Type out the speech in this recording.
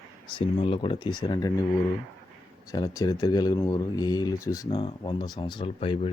సినిమాల్లో కూడా తీశారంటండి ఊరు. చాలా చరిత్ర కలిగిన ఊరు. ఏ ఇల్లు చూసినా 100 సంవత్సరాలు పైబడి.